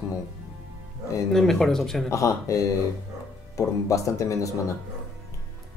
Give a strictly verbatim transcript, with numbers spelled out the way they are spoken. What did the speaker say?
Como en No hay mejores opciones. Ajá, eh, por bastante menos mana.